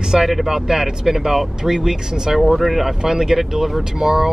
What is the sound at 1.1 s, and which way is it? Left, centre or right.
Speech, centre.